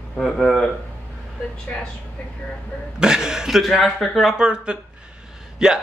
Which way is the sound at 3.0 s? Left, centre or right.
Centre.